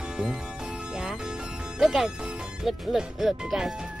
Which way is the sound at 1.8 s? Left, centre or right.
Centre.